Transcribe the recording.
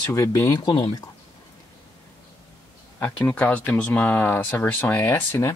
SUV bem econômico. Aqui no caso temos essa versão é S, né?